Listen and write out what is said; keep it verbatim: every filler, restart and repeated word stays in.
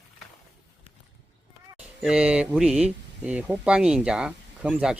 에, 우리 호빵이 인자 검사.